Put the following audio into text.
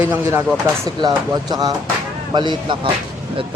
Yun yung ginagawa, plastic labo at saka maliit na cup. Ito.